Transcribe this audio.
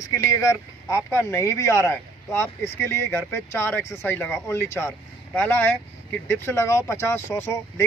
इसके लिए अगर आपका नहीं भी आ रहा है तो आप इसके लिए घर पे 4 एक्सरसाइज लगाओ, ओनली 4। पहला है कि डिप्स लगाओ 50, 100 100।